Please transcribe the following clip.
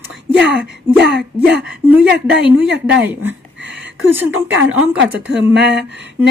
อยากอยากอยากหนูอยากได้หนูอยากได้ คือฉันต้องการอ้อมกอดจากเธอมาก